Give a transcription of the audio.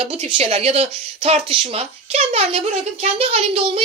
Bu tip şeyler ya da tartışma, kendi haline bırakıp kendi halimde olmayı.